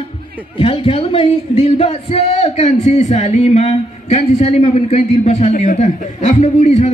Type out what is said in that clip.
ख्याल ख्यालमै दिल बस्यो कान्छी सालीमा। कान्छी सालीमा पनि कहीँ दिल बसाल्ने हो त? आफ्नो बुढी छ।